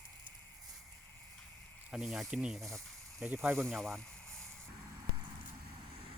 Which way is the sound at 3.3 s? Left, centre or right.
Right.